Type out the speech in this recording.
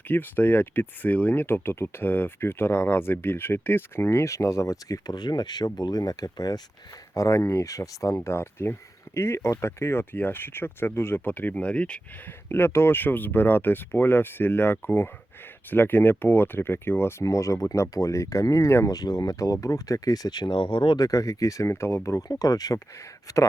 Стоять підсилені, тобто тут в півтора рази більший тиск, ніж на заводських пружинах, що були на КПС раніше в стандарті. І отакий от ящичок, це дуже потрібна річ для того, щоб збирати з поля всілякий непотріб, який у вас може бути на полі. І каміння, можливо, металобрухт якийсь, чи на огородиках якийсь металобрухт. Ну, коротше, щоб втрат.